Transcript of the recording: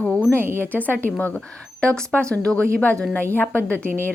होऊ नये याच्यासाठी मग टक्सपासून दोघंही बाजूंना ह्या पद्धतीने.